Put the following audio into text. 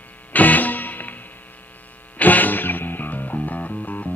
(no speech)